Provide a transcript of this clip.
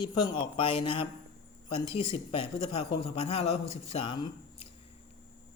ที่เพิ่งออกไปนะครับ วันที่ 18 พฤษภาคม 2563